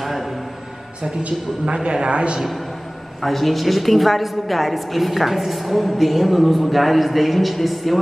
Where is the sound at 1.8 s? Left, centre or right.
Right.